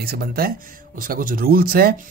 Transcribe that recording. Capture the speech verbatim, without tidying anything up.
से बनता है, उसका कुछ रूल्स है।